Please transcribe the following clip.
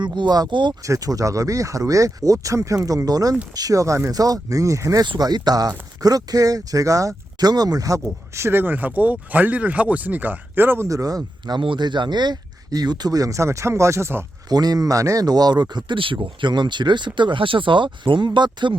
불구하고 제초 작업이 하루에 5,000평 정도는 쉬어가면서 능히 해낼 수가 있다. 그렇게 제가 경험을 하고 실행을 하고 관리를 하고 있으니까 여러분들은 나무대장의 이 유튜브 영상을 참고하셔서 본인만의 노하우를 곁들이시고 경험치를 습득을 하셔서 논밭.